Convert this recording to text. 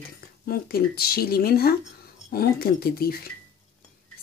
ممكن تشيلي منها وممكن تضيفي.